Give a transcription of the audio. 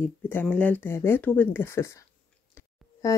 بتعمل لها التهابات وبتجففها.